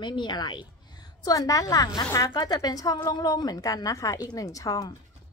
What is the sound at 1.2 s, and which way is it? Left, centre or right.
A woman's voice, left.